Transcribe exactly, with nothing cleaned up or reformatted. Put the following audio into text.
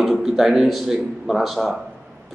Hidup kita ini sering merasa.